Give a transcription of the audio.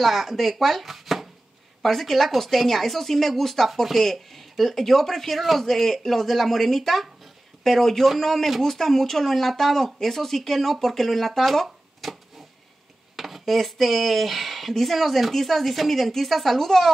¿De cuál? Parece que es la costeña. Eso sí me gusta porque yo prefiero los de la morenita, pero yo no me gusta mucho lo enlatado. Eso sí que no, porque lo enlatado, dicen los dentistas, dice mi dentista, saludos.